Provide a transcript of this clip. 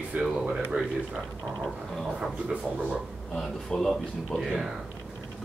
Phil or whatever it is lah. I'll come to the follow up. The follow up is important. Yeah.